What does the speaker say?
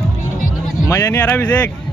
मजा नहीं आ रहा अभिषेक?